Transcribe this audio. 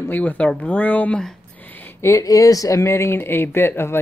With our broom, it is emitting a bit of a